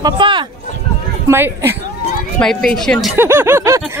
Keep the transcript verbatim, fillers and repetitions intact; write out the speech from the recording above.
Papa, my my patient.